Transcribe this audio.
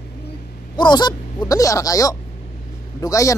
Puro usad. O, dali ara kayo. Dugayan.